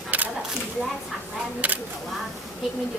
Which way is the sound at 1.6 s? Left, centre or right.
Right.